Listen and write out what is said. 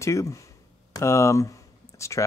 Tube. It's